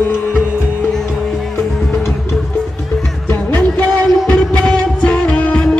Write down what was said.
Jangankan berpacaran.